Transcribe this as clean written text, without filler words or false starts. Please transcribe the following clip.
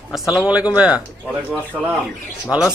আসসালামু আলাইকুম ভাইয়া। ওয়ালাইকুম আসসালাম। ভালো।